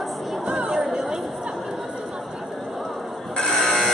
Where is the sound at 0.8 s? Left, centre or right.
Centre.